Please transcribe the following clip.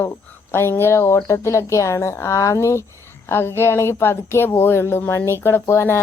ഭയങ്കര ഓട്ടത്തിലൊക്കെയാണ്. ആമി ഒക്കെ ആണെങ്കിൽ പതുക്കെ പോവുള്ളൂ. മണ്ണിൽ കൂടെ പോകാൻ.